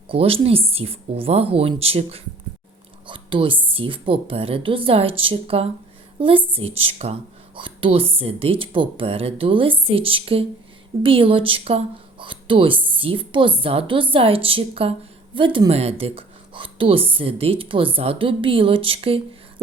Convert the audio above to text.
Кожний сів у вагончик. Хто сів попереду зайчика? Лисичка. Хто сидить попереду лисички? Білочка. Хто сів позаду зайчика? Ведмедик. Хто сидить позаду білочки?